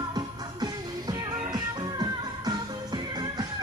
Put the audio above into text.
(no speech)